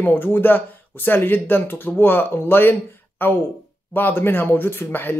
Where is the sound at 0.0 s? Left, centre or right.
Left.